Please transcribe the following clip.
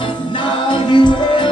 Now you.